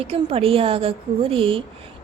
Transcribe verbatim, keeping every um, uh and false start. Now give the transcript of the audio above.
படியாக கூறி.